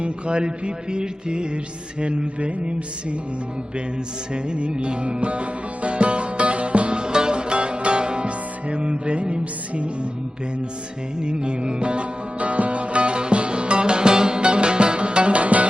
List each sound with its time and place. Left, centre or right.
0.0 s mantra: right
4.4 s music: right
11.2 s music: right